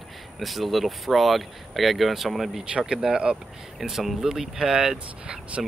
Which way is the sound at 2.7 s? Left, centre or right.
Right.